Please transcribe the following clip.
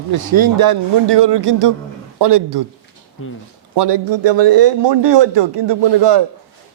আপনি শিং দেন, মুন্ডি গরুর কিন্তু অনেক দুধ, অনেক দুধ। মানে এই মুন্ডি হইতো কিন্তু মনে কর।